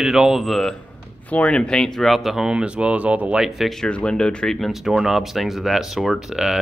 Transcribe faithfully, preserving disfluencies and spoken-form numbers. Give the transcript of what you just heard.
Did all of the flooring and paint throughout the home, as well as all the light fixtures, window treatments, doorknobs, things of that sort. Uh,